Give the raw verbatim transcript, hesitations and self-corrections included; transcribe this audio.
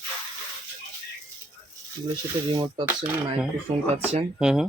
এগুলোর সাথে রিমোট পাচ্ছেন, মাইক্রোফোন পাচ্ছেন। হুম হুম।